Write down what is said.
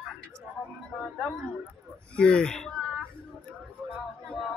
ये।